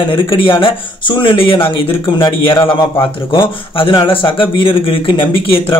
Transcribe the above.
நெருக்கடியான சூழ்நிலையை நாங்கள் இதற்கு முன்னாடி ஏராளமாக பார்த்துருக்கோம். அதனால சக வீரர்களுக்கு நம்பிக்கை ஏற்றுற